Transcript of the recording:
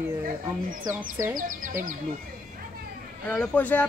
An mitan tè èk dlo. Alors, le projet a